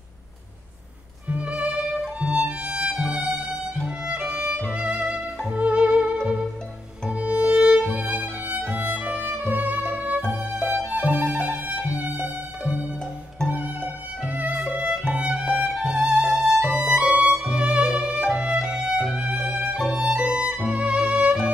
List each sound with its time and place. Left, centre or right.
1.3 s music: right
14.2 s violin: right
14.7 s music: right
19.9 s violin: right